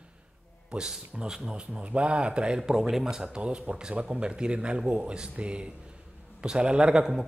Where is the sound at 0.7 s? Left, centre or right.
Centre.